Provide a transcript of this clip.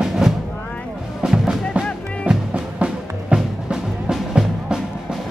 Bye. Okay, Patrick.